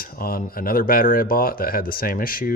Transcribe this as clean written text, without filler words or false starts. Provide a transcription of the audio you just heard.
On another battery I bought that had the same issue.